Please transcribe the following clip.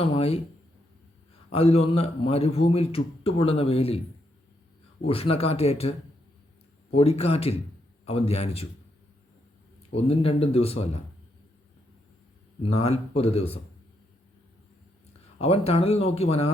മായി അതിലൊന്ന് മരുഭൂമിയിൽ ചുട്ടുപൊള്ളുന്ന വെയിലിൽ ഉഷ്ണക്കാറ്റേറ്റ് പൊടിക്കാറ്റിൽ അവൻ ധ്യാനിച്ചു. ഒന്നും രണ്ടും ദിവസമല്ല, 40 ദിവസം. അവൻ തണൽ നോക്കി.